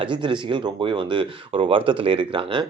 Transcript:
அஜித் ரசிகர்கள் ரொம்பவே வந்து ஒரு வருத்தத்தில் இருக்கிறாங்க.